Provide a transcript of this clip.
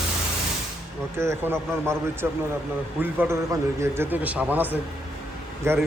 ওকে, এখন আপনার মারবো ইচ্ছে আপনার আপনার হুইল পাউডারের পানি, এক জাতীয় সাবান আছে গাড়ির।